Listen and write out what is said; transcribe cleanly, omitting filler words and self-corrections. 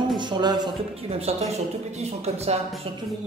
Ils sont là, ils sont tout petits, même certains ils sont tout petits, ils sont comme ça, ils sont tout mignons.